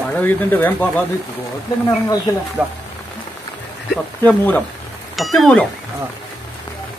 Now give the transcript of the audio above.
മഴ പെയ്യുന്നുണ്ട്, വേഗം റോട്ടിലിങ്ങനെ ഇറങ്ങി കളിക്കില്ല. സത്യമൂലം, സത്യമൂലം. ആ.